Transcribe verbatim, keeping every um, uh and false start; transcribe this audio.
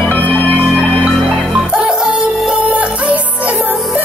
I'm all about my ice and my.